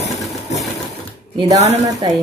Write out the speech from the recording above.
நிதானமாக.